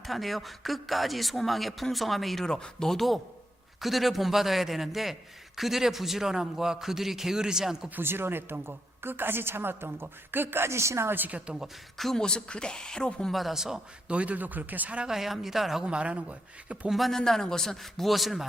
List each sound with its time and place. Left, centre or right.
0.1 s a man's voice: centre
7.9 s a woman's voice: right
11.3 s speech: right
11.9 s speech: centre
12.2 s a man's voice: centre
13.3 s a man's voice: centre
14.1 s speech: right
15.0 s speech: centre
15.8 s speech: right
17.1 s a man's voice: centre